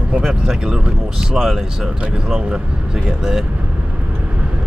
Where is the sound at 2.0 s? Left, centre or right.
Right.